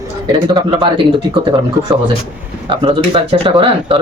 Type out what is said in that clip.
এটা কিন্তু আপনারা বাড়িতে কিন্তু ঠিক করতে পারবেন খুব সহজে। আপনারা যদি চেষ্টা করেন তাহলে।